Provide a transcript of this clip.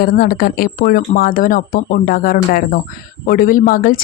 നടക്കാൻ എപ്പോഴും മാധവനൊപ്പം ഉണ്ടാകാറുണ്ടായിരുന്നു. ഒടുവിൽ മകൾ.